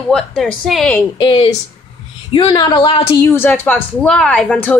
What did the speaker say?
What they're saying is you're not allowed to use Xbox Live until